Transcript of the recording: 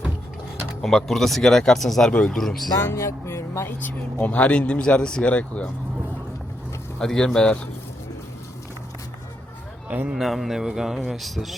Oğlum bak, burada sigara yakarsanız harbi öldürürüm sizi. Ben yakmıyorum. Ben içmiyorum. Oğlum, her indiğimiz yerde sigara yakılıyor ama. Hadi gelin beyler. And I'm never gonna miss the